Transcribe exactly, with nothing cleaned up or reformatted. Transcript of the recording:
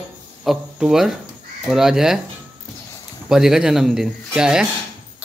अक्टूबर और आज है परी का जन्मदिन। क्या है?